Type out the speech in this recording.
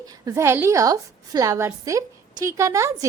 Valley of ফ্লাওয়ার্সের ঠিকানা।